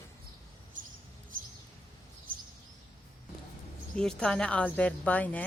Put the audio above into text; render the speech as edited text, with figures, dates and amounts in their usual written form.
Bir tane Albert Baine.